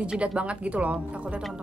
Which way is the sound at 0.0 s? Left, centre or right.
Right.